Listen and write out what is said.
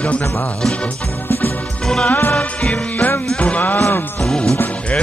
Nem másnak. Dunán innen, Dunán túl.